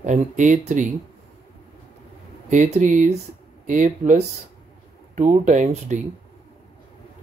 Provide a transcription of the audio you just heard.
And A3 is A plus 2 times D.